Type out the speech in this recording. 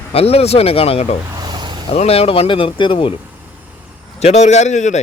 നല്ല രസം എന്നെ കാണാൻ കേട്ടോ. അതുകൊണ്ട് ഞാൻ ഇവിടെ വണ്ടി നിർത്തിയത് പോലും. ചേട്ടാ ഒരു കാര്യം ചോദിച്ചോട്ടെ?